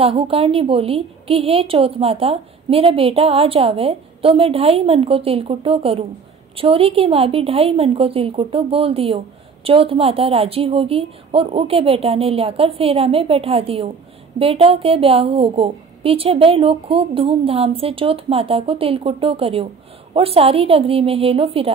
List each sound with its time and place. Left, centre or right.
0.0 s a woman's voice: right